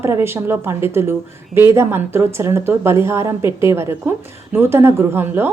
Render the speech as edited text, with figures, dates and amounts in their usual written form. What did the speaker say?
ప్రవేశంలో పండితులు వేద మంత్రోచ్చరణతో బలిహారం పెట్టే వరకు నూతన గృహంలో.